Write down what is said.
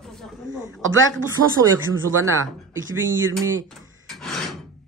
Belki bu son soba yakışımız olan ha. 2020.